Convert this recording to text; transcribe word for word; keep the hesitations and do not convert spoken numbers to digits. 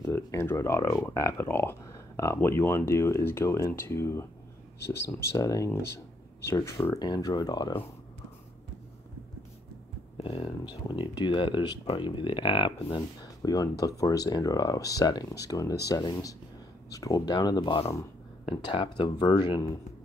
The Android Auto app at all. Um, what you wanna do is go into System Settings, search for Android Auto. And when you do that, there's probably gonna be the app, and then what you wanna look for is the Android Auto settings. Go into settings, scroll down to the bottom, and tap the version.